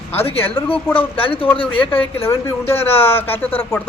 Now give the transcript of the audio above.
ಅದಕ್ಕೆ ಎಲ್ಲರಿಗೂ ಕೂಡ ಒಂದು ಪ್ಲಾನಿಂಗ್ ತಗೊಳ್ದೆ ಇವ್ರು ಏಕಾಏಕಿ 11B ಉಂಡೆ ಖಾತೆ ಥರ ಕೊಡ್ತಾ.